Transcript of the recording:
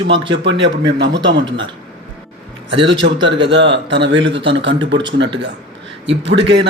మాకు చెప్పండి, అప్పుడు మేము నమ్ముతామంటున్నారు. అదేదో చెబుతారు కదా, తన వేలుతో తను కంటి పొడుచుకున్నట్టుగా. ఇప్పటికైనా.